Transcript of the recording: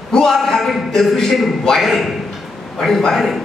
Who are having deficient wiring. What is wiring?